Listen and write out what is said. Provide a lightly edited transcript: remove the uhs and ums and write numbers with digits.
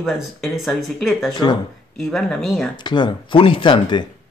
Iba en esa bicicleta, yo iba en la mía. Claro, fue un instante.